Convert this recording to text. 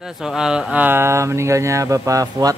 Soal meninggalnya Bapak Fuad.